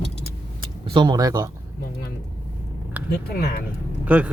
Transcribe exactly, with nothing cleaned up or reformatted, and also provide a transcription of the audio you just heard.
ไปส่งหมองได้ก่อน มองมัน นึกทั้งนานนี่ เคย